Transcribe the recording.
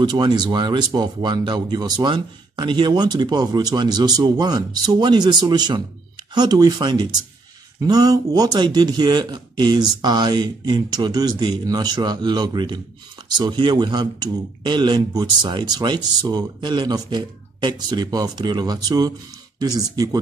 Root 1 is 1, raised power of 1, that will give us 1. And here 1 to the power of root 1 is also 1. So 1 is a solution. How do we find it? Now, what I did here is I introduced the natural logarithm. So here we have to ln both sides, right? So ln of x to the power of 3 over 2, this is equal